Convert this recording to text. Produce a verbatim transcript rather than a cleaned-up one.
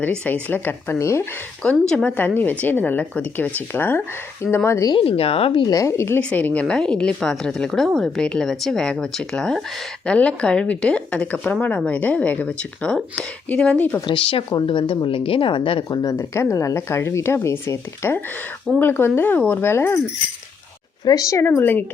மாதிரி சைஸில் கட் பண்ணி கொஞ்சமாக தண்ணி வச்சு இதை நல்லா கொதிக்க வச்சுக்கலாம். இந்த மாதிரி நீங்கள் ஆவியில் இட்லி செய்கிறீங்கன்னா இட்லி பாத்திரத்தில் கூட ஒரு பிளேட்டில் வச்சு வேக வச்சுக்கலாம். நல்லா கழுவிட்டு அதுக்கப்புறமா நாம் இதை வேக வச்சுக்கணும். இது வந்து இப்போ ஃப்ரெஷ்ஷாக கொண்டு வந்த முள்ளங்கி நான் வந்து அதை கொண்டு வந்திருக்கேன். நான் நல்லா கழுவிட்டு அப்படியே சேர்த்துக்கிட்டேன். உங்களுக்கு வந்து ஒரு வேளை ஃப்ரெஷ்ஷான முள்ளங்கி.